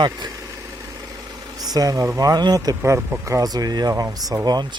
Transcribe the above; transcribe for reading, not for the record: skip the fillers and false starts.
Так, все нормально, тепер показую я вам салончик.